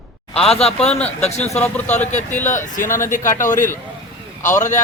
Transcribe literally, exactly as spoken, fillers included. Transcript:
आज आपण दक्षिण सोलापूर तालुक्यातील सीना नदी काठावरील औराद.